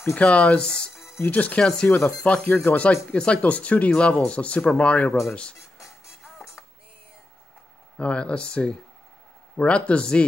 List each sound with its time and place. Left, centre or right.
0.1 s speech: left
1.6 s speech: centre
2.4 s speech: left
6.2 s music: centre
8.0 s speech: centre